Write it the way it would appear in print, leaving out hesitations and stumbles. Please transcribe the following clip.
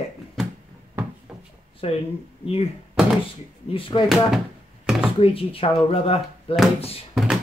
So new scraper, new squeegee, channel rubber blades.